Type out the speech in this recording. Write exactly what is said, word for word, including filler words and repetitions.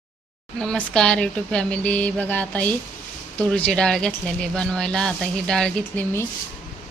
नमस्कार YouTube family. बघा, आता ही तुरीची डाळ घेतलेली आहे बनवायला. आता ही डाळ घेतली मी.